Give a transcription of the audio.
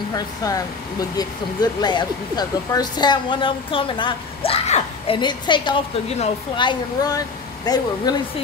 Her son would get some good laughs because the first time one of them come and and it take off the, you know, fly and run, they would really see.